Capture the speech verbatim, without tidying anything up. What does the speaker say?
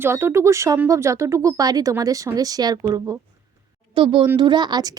যতটুকু সম্ভব, যতটুকু পারি তোমাদের সঙ্গে শেয়ার করব। তো বন্ধুরা, আজকে।